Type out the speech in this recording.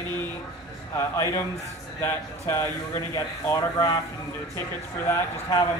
Any items that you were going to get autographed and the tickets for that, just have them.